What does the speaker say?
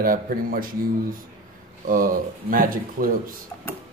I pretty much use magic clips.